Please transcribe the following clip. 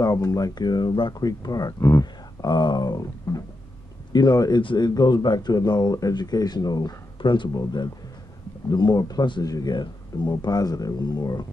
Album like Rock Creek Park. You know, it goes back to an old educational principle that the more pluses you get, the more positive and more.